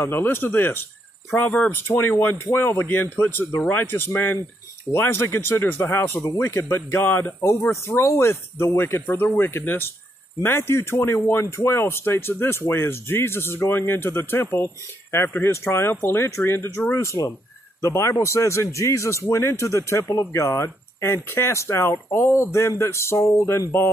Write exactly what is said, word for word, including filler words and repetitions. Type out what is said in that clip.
Now listen to this. Proverbs twenty-one twelve again puts it, the righteous man wisely considers the house of the wicked, but God overthroweth the wicked for their wickedness. Matthew twenty-one twelve states it this way as Jesus is going into the temple after his triumphal entry into Jerusalem. The Bible says, and Jesus went into the temple of God and cast out all them that sold and bought.